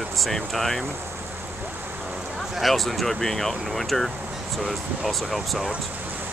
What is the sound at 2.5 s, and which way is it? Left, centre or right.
Speech, centre.